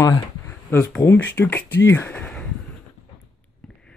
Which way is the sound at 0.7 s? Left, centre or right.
Left.